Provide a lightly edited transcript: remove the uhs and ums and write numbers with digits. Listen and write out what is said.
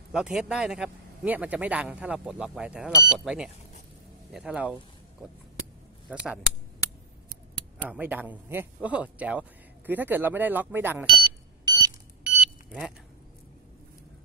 เรา test ได้นะครับ เนี่ยมันจะไม่ดังถ้าเราปลดล็อกไว้ แต่ถ้าเรากดไว้เนี่ย ถ้าเรากด แล้วสั่น อ้าวไม่ดังเฮ้ยโอ้โหแจ๋ว คือถ้าเกิดเราไม่ได้ล็อกไม่ดังนะครับ นะ